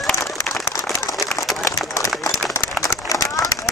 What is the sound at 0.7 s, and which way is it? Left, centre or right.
Applause, left.